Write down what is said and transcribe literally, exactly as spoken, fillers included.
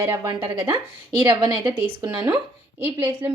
రవ్వ అంటారు కదా, ఈ రవ్వనైతే తీసుకున్నాను. ఈ ప్లేస్లో.